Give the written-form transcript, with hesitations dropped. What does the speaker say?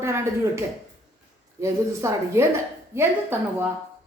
అంటే చూడట్లే ఏదో చూస్తారంటే ఏం చూస్తాను నువ్వు?